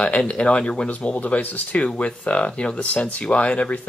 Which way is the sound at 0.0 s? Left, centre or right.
Left.